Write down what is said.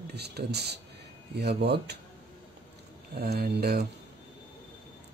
Distance you have walked, and.